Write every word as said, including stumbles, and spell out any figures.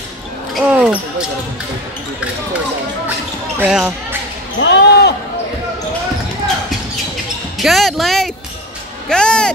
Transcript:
Oh. Yeah. Good, Leif. Good.